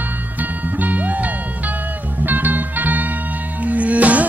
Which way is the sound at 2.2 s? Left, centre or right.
Right.